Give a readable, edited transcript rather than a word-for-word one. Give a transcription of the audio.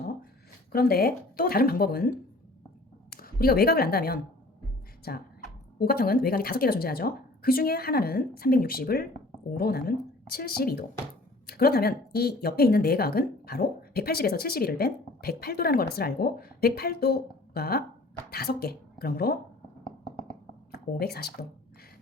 그런데 또 다른 방법은 우리가 외각을 안다면, 자, 오각형은 외각이 5개가 존재하죠. 그 중에 하나는 360을 5로 나눈 72도. 그렇다면 이 옆에 있는 내각은 바로 180에서 72를 뺀 108도라는 것을 알고 108도가 5개, 그러므로 540도.